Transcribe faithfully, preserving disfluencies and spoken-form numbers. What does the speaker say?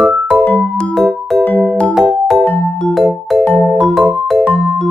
(no speech)